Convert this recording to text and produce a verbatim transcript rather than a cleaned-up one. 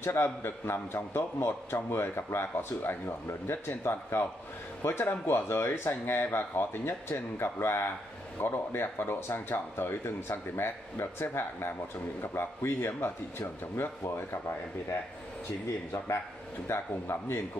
Chất âm được nằm trong top một trong mười cặp loa có sự ảnh hưởng lớn nhất trên toàn cầu. Với chất âm của giới sành nghe và khó tính nhất trên cặp loa có độ đẹp và độ sang trọng tới từng xăng ti mét, được xếp hạng là một trong những cặp loa quý hiếm ở thị trường trong nước với cặp loa em pê đê chín nghìn Jordan. Chúng ta cùng ngắm nhìn.